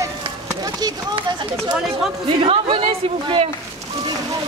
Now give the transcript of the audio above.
Toi qui es grand, vas-y. Les grands, venez s'il vous plaît.